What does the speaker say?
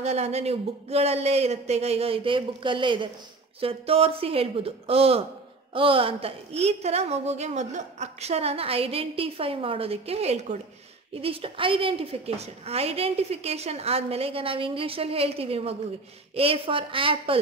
ಆಗಲ್ಲ ಅಂದರೆ ನೀವು ಬುಕ್ಗಳಲ್ಲೇ ಇರುತ್ತೆ, ಈಗ ಇದೇ ಬುಕ್ಕಲ್ಲೇ ಇದೆ, ಸೊ ತೋರಿಸಿ ಹೇಳ್ಬೋದು ಅ ಅ ಅಂತ. ಈ ಥರ ಮಗುಗೆ ಮೊದಲು ಅಕ್ಷರನ ಐಡೆಂಟಿಫೈ ಮಾಡೋದಕ್ಕೆ ಹೇಳ್ಕೊಡಿ. ಇದಿಷ್ಟು ಐಡೆಂಟಿಫಿಕೇಷನ್. ಐಡೆಂಟಿಫಿಕೇಷನ್ ಆದಮೇಲೆ ಈಗ ನಾವು ಇಂಗ್ಲೀಷಲ್ಲಿ ಹೇಳ್ತೀವಿ ಮಗುಗೆ A for apple.